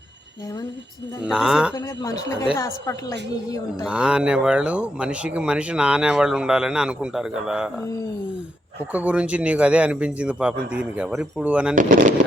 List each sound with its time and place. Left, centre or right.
1.2 s speech: centre
1.7 s a woman's voice: centre
3.8 s speech: centre
8.9 s speech: centre
11.7 s speech: right